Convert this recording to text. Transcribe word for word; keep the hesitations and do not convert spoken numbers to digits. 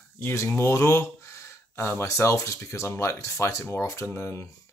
Using Mordor uh, myself, just because I'm likely to fight it more often than